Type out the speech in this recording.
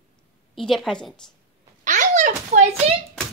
You get presents. I want a present.